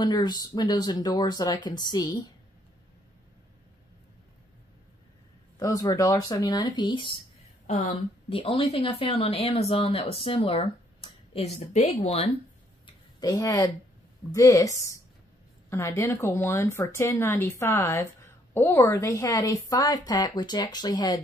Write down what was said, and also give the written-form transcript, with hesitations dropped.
Windows and doors that I can see. Those were $1.79 a piece. The only thing I found on Amazon that was similar is the big one. They had this, an identical one, for $10.95, or they had a 5-pack which actually had